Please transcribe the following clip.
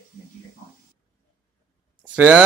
Shreya.